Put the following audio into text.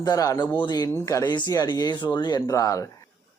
அனுபூதியின் கடைசி அடியை சொல் என்றார்.